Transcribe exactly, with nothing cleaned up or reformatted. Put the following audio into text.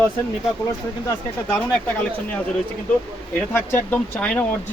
আছেন। নিপা ক্লথ কিন্তু আজকে একটা দারুণ একটা কালেকশন নিয়ে হাজির হয়েছে। কিন্তু এটা থাকছে একদম চায়না।